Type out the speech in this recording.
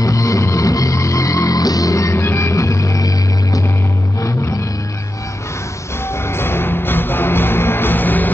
(no speech)